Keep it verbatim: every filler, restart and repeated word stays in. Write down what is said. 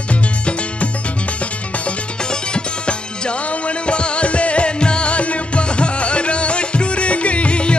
जावण वाले नाल बहारां टुर गईयां।